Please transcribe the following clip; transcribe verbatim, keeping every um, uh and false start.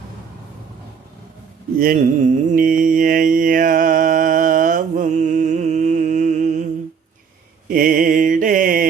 எண்ணிய யாவும் ஈடே.